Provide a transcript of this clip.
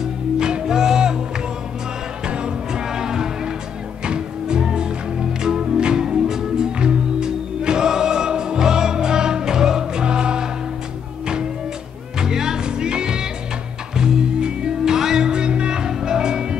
No woman, no cry. No woman, no cry. You see, I remember.